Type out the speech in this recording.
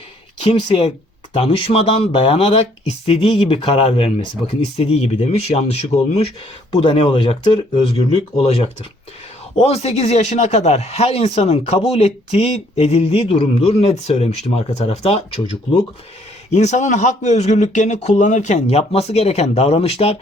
Kimseye danışmadan dayanarak istediği gibi karar vermesi. Bakın istediği gibi demiş, yanlışlık olmuş. Bu da ne olacaktır? Özgürlük olacaktır. 18 yaşına kadar her insanın kabul edildiği durumdur. Ne söylemiştim arka tarafta? Çocukluk. İnsanın hak ve özgürlüklerini kullanırken yapması gereken davranışlar.